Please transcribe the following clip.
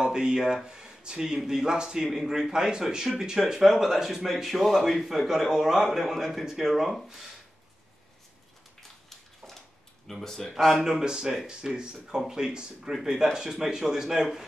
The last team in Group A, so it should be Churchvale, but let's just make sure that we've got it all right. We don't want anything to go wrong. Number 6. And number 6 is complete Group B. Let's just make sure there's no